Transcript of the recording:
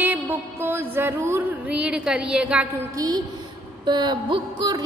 Book को ज़रूर read करिएगा, क्योंकि बुक को।